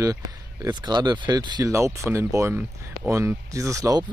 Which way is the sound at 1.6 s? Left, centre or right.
Right.